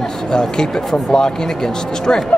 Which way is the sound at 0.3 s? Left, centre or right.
Centre.